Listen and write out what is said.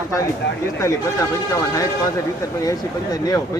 40, 45, 50, 55, 60, 65, 70, 80, 85, 90.